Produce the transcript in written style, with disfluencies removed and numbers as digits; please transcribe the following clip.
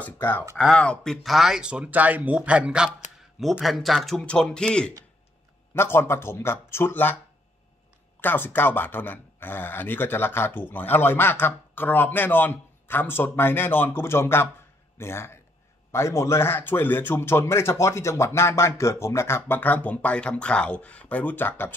99อ้าวปิดท้ายสนใจหมูแผ่นครับหมูแผ่นจากชุมชนที่ นครปฐมครับชุดละ 99 บาทเท่านั้นอันนี้ก็จะราคาถูกหน่อยอร่อยมากครับกรอบแน่นอนทำสดใหม่แน่นอนคุณผู้ชมครับนี่ฮะ ไปหมดเลยฮะช่วยเหลือชุมชนไม่ได้เฉพาะที่จังหวัดน่านบ้านเกิดผมนะครับบางครั้งผมไปทำข่าวไปรู้จักกับ